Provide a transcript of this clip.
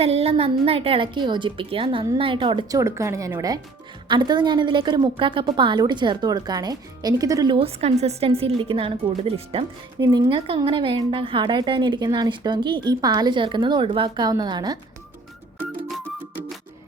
ഇതെല്ലാം നന്നായിട്ട് ഇളക്കി യോജിപ്പിക്കുക. നന്നായിട്ട് ഉടച്ചു കൊടുക്കുകയാണ് ഞാനിവിടെ. അടുത്തത് ഞാനിതിലേക്കൊരു 3/4 കപ്പ് പാലുകൂടി ചേർത്ത് കൊടുക്കുകയാണ്. എനിക്കിതൊരു ലൂസ് കൺസിസ്റ്റൻസിയിൽ ഇരിക്കുന്നതാണ് കൂടുതൽ ഇഷ്ടം. ഇനി നിങ്ങൾക്ക് അങ്ങനെ വേണ്ട, ഹാർഡായിട്ട് തന്നെ ഇരിക്കുന്നതാണ് ഇഷ്ടമെങ്കിൽ ഈ പാല് ചേർക്കുന്നത് ഒഴിവാക്കാവുന്നതാണ്.